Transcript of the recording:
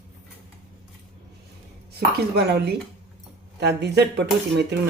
सुकीच बनवली तर अगदी झटपट होती मैत्रिणी.